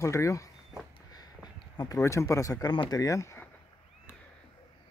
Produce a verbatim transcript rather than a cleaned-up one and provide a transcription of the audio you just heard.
El río. Aprovechan para sacar material.